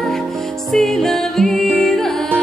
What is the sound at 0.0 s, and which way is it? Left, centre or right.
Music, centre.